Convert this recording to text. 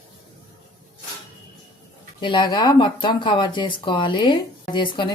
ఇలాగా మొత్తం కవర్ చేసుకోవాలి. చేసుకొని.